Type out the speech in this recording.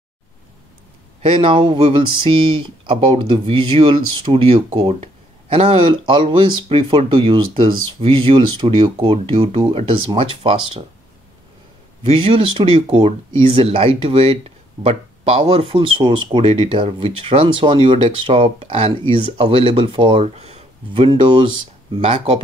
Here now we will see about the Visual Studio Code, and I will always prefer to use this Visual Studio Code due to it is much faster. Visual Studio Code is a lightweight but powerful source code editor which runs on your desktop and is available for Windows, Mac.